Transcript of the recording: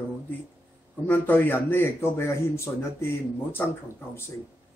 好啲。咁樣對人咧，亦都比較謙遜一啲，唔好爭強鬥勝。